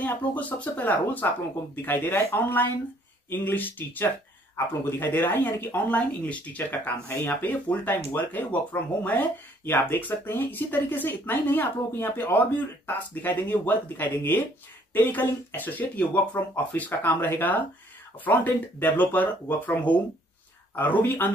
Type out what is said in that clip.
आप लोगों को सबसे पहला रोल्स आप लोगों को दिखाई दे रहा है online English teacher आप लोगों को दिखाई दे रहा है, यानी कि online English teacher का काम है। यहाँ पे full time work है, work from home है, ये आप देख सकते हैं। इसी तरीके से इतना ही नहीं, आप लोगों को यहाँ पे और भी टास्क दिखाई देंगे, वर्क दिखाई देंगे। टेलीकॉलिंग एसोसिएट, ये work from office का काम रहेगा। Front end developer work from home, Ruby on